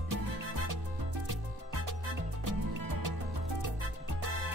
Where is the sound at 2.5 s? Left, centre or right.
Right.